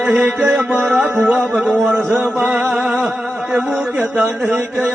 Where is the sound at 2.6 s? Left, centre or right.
Centre.